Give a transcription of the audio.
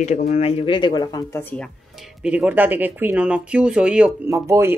Come meglio credete con la fantasia. Vi ricordate che qui non ho chiuso io, ma voi